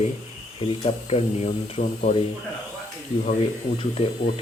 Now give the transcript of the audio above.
Helicopter নিয়ন্ত্রণ করে, কীভাবে উঁচুতে ওঠে।